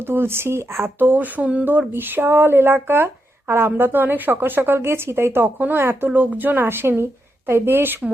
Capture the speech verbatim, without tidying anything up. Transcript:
তুলছি। এত সুন্দর বিশাল এলাকা, আর আমরা তো অনেক সকাল সকাল গেছি, তাই তখনও এত লোকজন আসেনি, তাই বেশ।